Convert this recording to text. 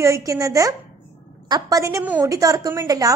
ഉപയോഗിക്കുന്നത്. അപ്പം അതിന്റെ മൂടി തുറക്കുമ്പോണ്ടല്ലോ, ആ